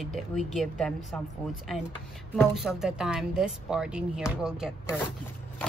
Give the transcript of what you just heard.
We give them some foods, and most of the time this part in here will get dirty.